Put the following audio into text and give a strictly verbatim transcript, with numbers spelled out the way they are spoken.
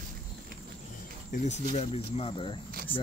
Yeah, this is the Rebbe's mother.